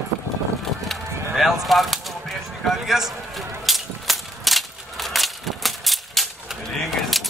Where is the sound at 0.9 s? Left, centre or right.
Centre.